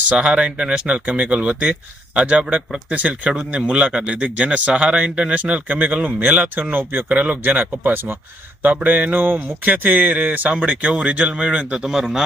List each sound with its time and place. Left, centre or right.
0.0 s speech: right
11.9 s speech: centre